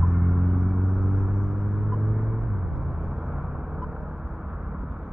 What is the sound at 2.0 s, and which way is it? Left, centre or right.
Music, centre.